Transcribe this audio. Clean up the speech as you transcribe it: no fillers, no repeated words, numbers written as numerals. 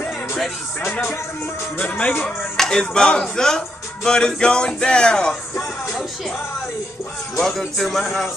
Ready? I know. You ready to make it? It's bottoms up, but it's going down. Oh shit. Welcome to my house.